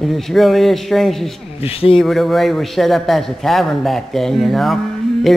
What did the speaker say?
It really is strange to see the way it was set up as a tavern back then, you know.